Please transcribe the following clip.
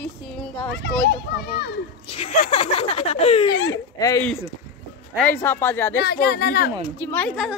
Me dá as coisas, por favor. É isso. É isso, rapaziada. Esse foi o vídeo, mano. Demais.